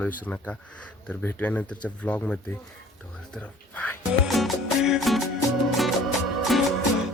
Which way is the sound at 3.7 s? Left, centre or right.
Centre.